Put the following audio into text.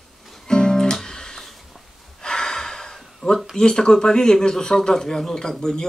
Вот есть такое поверье между солдатами, оно так бы не